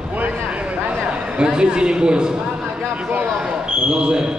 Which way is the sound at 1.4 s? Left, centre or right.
Right.